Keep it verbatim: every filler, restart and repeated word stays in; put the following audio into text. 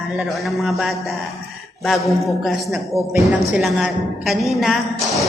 Laruan ng mga bata. Bagong bukas, nag-open lang sila nga kanina.